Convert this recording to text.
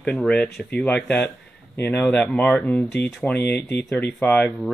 And rich. If you like that, you know, that Martin D28, D35